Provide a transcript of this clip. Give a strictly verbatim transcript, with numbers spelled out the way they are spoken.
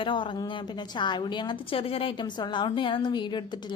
ഉറങ്ങുക, പിന്നെ ചായ കുടി, അങ്ങനത്തെ ചെറിയ ചെറിയ ഐറ്റംസ് ഉള്ളു. അതുകൊണ്ട് ഞാനൊന്നും വീഡിയോ എടുത്തിട്ടില്ല.